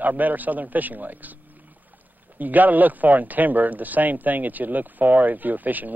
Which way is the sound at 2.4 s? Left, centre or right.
Right.